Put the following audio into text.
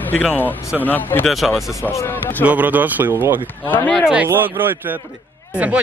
Igramo 7 Up i dešava se svašta. Dobrodošli u vlog. U vlog broj 4.